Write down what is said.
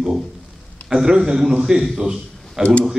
A través de algunos gestos.